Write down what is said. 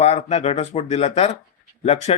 पार्थना घटस्फोट दिला तर लक्षात.